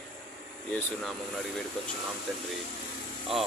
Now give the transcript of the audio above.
యేసు నామమున అడిగి వేడుకొంచున్నాం తండ్రి.